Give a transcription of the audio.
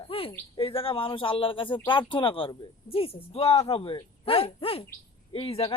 এই জায়গা মানুষ আল্লাহর কাছে প্রার্থনা করবে, জি চাচা। দোয়া খাবে। হ্যাঁ হ্যাঁ। এই জায়গা।